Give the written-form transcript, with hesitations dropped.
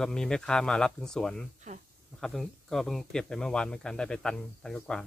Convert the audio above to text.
ก็มีแม่ค้ามารับถึงสวน ค่ะ นะครับก็เพิ่งเก็บไปเมื่อวานเหมือนกันได้ไปตันกว่า